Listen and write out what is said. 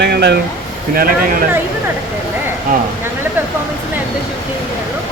എങ്ങനെയുണ്ടായിരുന്നു ഫിനാലൊക്കെ? എങ്ങനെയുണ്ടായിരുന്നു? ലൈവ് നടക്കല്ലേ? ആ. ഞങ്ങളുടെ പെർഫോമൻസ് നേരത്തെ ഷൂട്ട് ചെയ്യുന്നുള്ളൂ.